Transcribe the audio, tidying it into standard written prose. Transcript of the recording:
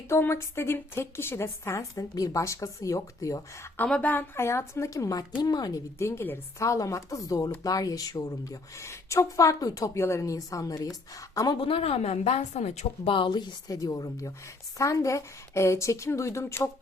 Olmak istediğim tek kişi de sensin, bir başkası yok diyor. Ama ben hayatımdaki maddi manevi dengeleri sağlamakta zorluklar yaşıyorum diyor. Çok farklı ütopyaların insanlarıyız ama buna rağmen ben sana çok bağlı hissediyorum diyor. Sen de çekim duydum çok.